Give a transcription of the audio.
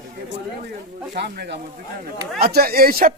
আচ্ছা, এই সাপ।